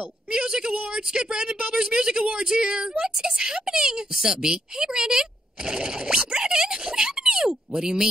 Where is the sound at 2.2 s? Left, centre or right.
Right.